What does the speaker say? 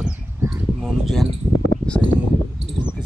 Monujen,